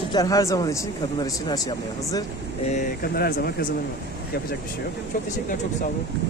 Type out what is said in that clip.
Erkekler her zaman için kadınlar için her şey yapmaya hazır. Kadınlar her zaman kazanır mı? Yapacak bir şey yok. Çok teşekkürler, çok sağ olun.